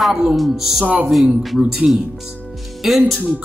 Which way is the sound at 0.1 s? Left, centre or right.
Centre.